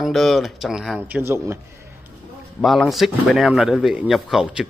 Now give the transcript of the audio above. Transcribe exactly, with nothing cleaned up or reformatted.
Đơ này, chẳng hàng chuyên dụng này. Ba lăng xích bên em là đơn vị nhập khẩu trực.